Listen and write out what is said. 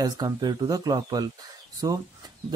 as compared to the clock pulse. So